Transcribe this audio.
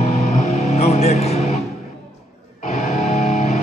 No, Nick.